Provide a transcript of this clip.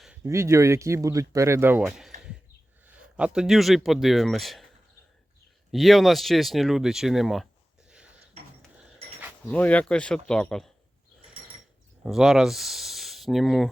Відео, які будуть передавати. А тоді вже й подивимось, є у нас чесні люди чи нема. Ну, якось отак от. Зараз зніму.